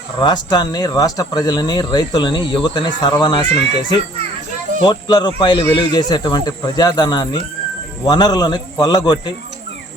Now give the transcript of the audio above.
రాష్ట్రాన్ని, రాష్ట్ర ప్రజలని, రైతులని, యువతని సర్వనాశనం చేసి కోట్ల రూపాయలు విలువ చేసేటువంటి ప్రజాధనాన్ని, వనరులని కొల్లగొట్టి.